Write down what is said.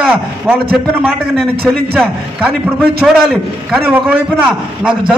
వాళ్ళు చెప్పిన మాటకు నేను చెల్లించా, కానీ ఇప్పుడు పోయి చూడాలి. కానీ ఒకవైపున నాకు